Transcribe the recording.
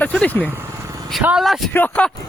শুনিস নে শালা।